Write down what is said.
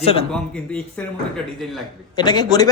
7। কম কিন্তু এক্সের মতো একটা ডিজাইন লাগবে। এটাকে গরিবের।